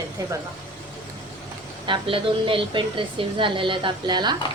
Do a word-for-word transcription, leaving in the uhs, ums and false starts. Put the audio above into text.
हे बघा, आपल्या दोन नेल पेंट रिसीव्ह झालेले आहेत आपल्याला.